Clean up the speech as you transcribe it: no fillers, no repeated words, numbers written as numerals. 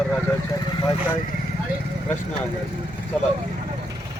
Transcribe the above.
राजाच्या काय काय प्रश्न आहेत, चला.